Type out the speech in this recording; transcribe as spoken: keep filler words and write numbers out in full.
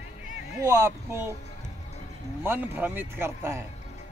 वो आपको मन भ्रमित करता है।